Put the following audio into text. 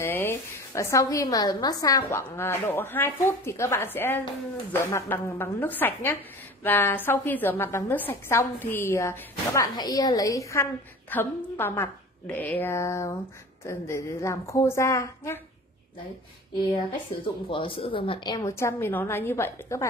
Đấy. Và sau khi mà massage khoảng độ 2 phút thì các bạn sẽ rửa mặt bằng nước sạch nhé. Và sau khi rửa mặt bằng nước sạch xong thì các bạn hãy lấy khăn thấm vào mặt để làm khô da nhé. Đấy, thì cách sử dụng của sữa rửa mặt E100 thì nó là như vậy các bạn.